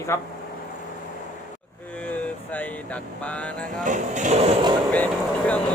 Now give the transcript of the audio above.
ครับ คือใส่ดักปลานะครับ มันเป็นเครื่องมือ